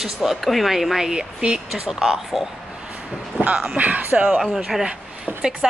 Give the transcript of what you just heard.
Just look, I mean, my feet just look awful. So I'm going to try to fix that.